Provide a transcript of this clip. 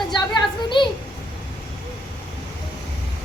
যাবে আসবে নি।